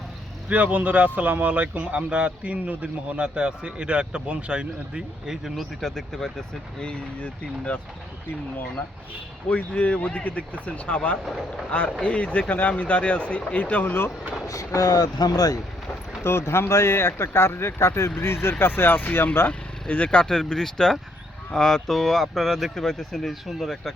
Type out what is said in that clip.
প্রিয় বন্ধুরা, আসসালামু আলাইকুম। আমরা তিন নদীর মোহনাতে আছি। এটা একটা বংশাই নদী। এই যে নদীটা দেখতে পাইতেছেন, এই যে তিন রাস্তা, তিন মোহনা। ওই যে ওদিকে দেখতেছেন সাভার, আর এই যেখানে আমি দাঁড়িয়ে আছি এইটা হলো ধামরাই। তো ধামরাইয়ে একটা কাঠের ব্রিজের কাছে আছি আমরা। এই যে কাঠের ব্রিজটা, তো আপনারা দেখতে পাইতেছেন এই সুন্দর একটা।